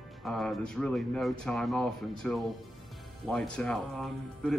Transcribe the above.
There's really no time off until lights out. But